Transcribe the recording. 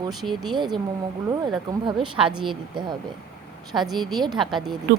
বসিয়ে দিয়ে যে মোমোগুলো এরকমভাবে সাজিয়ে দিতে হবে, সাজিয়ে দিয়ে ঢাকা দিয়ে দিতে।